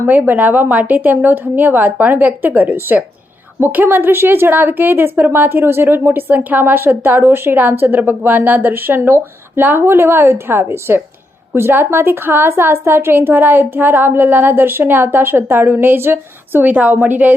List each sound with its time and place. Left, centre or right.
0.1 s a woman's voice: right